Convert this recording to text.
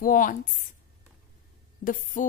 Wants the